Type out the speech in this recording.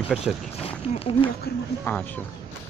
Перчатки. У меня в кармане. А, все.